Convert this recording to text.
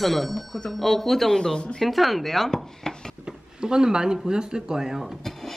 2,000원. 그 정도. 그 정도. 괜찮은데요? 이거는 많이 보셨을 거예요.